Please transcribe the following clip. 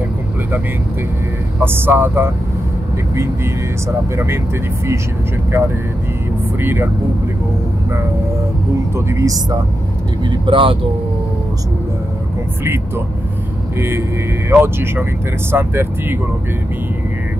Completamente passata e quindi sarà veramente difficile cercare di offrire al pubblico un punto di vista equilibrato sul conflitto. E oggi c'è un interessante articolo che mi